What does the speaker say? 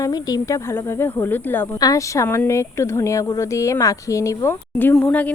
আমি ডিমটা ভালোভাবে হলুদ, লবণ আর সামান্য একটু ধনিয়া গুঁড়ো দিয়ে মাখিয়ে নিব। ডিম ভুনা।